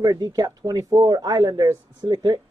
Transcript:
Decap 24, Islanders, Slick.